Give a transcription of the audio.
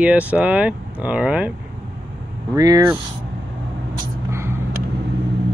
PSI. All right. Rear.